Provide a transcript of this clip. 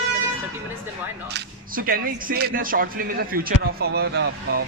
Minutes, 30 minutes, then why not? So can we say that short film is the future of our